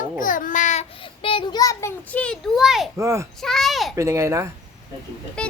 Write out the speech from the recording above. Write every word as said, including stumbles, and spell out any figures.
เกิดมาเป็นยอดบัญชีด้วย เฮ้อ ใช่ เป็นยังไงนะ เป็น